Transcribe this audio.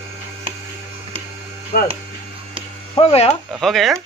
बस हो गया। हो गया।